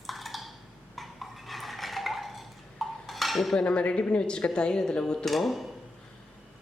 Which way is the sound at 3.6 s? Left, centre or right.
Left.